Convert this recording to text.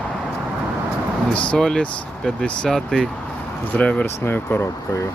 І Соліс 50 з реверсною коробкою.